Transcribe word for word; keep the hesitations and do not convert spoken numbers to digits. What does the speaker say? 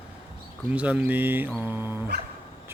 금산리 어,